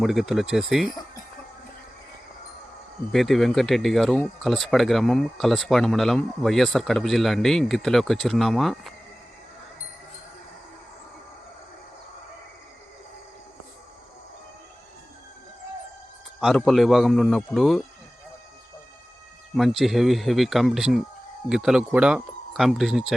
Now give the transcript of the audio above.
మూడు గిత్తలు వచ్చేసి బేతి వెంకటరెడ్డి గారు, కలసపాడు గ్రామం, కలసపాడు మండలం, వైఎస్ఆర్ కడప జిల్లా అండి. గిత్తల యొక్క చిరునామా. ఆరుపల్లి విభాగంలో ఉన్నప్పుడు మంచి heavy heavy competition గిత్తలు కూడా కాంపిటీషన్ ఇచ్చాయి.